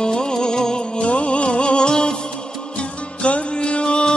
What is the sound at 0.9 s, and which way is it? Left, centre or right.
Music, left.